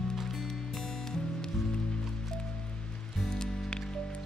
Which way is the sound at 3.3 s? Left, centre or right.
Centre.